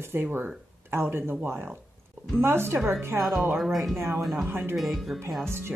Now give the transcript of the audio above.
If they were out in the wild. Most of our cattle are right now in a 100-acre pasture.